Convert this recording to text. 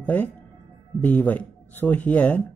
By dy. So here